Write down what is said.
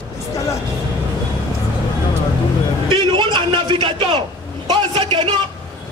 Escalade. Il roule en navigateur. Oyo eza keno.